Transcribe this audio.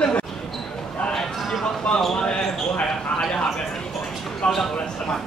但係啲翻我咧，唔好係啊，下下一下嘅，包得好啦。